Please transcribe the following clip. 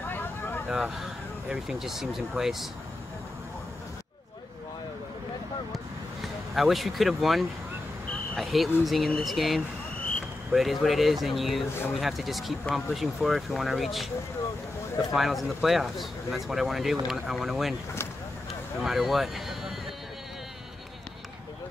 Everything just seems in place. I wish we could have won. I hate losing in this game, but it is what it is, and we have to just keep on pushing forward if we want to reach the finals and the playoffs. And that's what I want to do. I want to win, no matter what.